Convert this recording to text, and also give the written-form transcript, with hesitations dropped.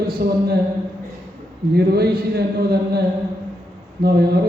ಕೆಲಸವನ್ನು ನಿರ್ವಹಿಸಿದೆ ಅನ್ನೋದನ್ನು ನಾವು ಯಾರೂ.